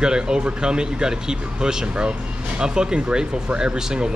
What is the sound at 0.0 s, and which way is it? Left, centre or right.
Speech, centre.